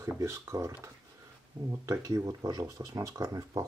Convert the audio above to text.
И без карт. Вот такие вот, пожалуйста, Османская армия в поход.